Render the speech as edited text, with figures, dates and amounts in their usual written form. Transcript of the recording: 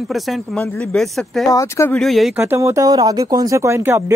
Percent monthly बेच सकते हैं। तो आज का वीडियो यही खत्म होता है और आगे कौन से कॉइन के अपडेट।